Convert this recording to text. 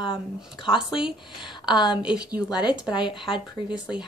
costly if you let it, but I had previously